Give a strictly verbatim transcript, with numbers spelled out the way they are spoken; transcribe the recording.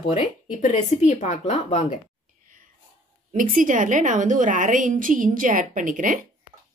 போகிறேன். இப்போ ரெசிபியை பார்க்கலாம் வாங்க. மிக்சி ஜாரில் நான் வந்து ஒரு அரை இன்ச்சு இஞ்சி ஆட் பண்ணிக்கிறேன்.